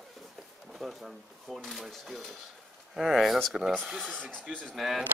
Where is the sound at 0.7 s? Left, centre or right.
Centre.